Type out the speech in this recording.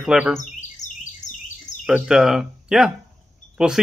Clever. But yeah, we'll see.